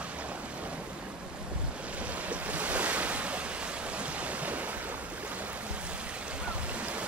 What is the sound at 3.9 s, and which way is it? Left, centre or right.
Stream, right.